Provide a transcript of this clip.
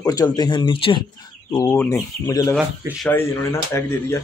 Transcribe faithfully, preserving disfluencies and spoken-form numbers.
और चलते हैं नीचे। तो नहीं, मुझे लगा कि शायद इन्होंने ना एग दे दिया।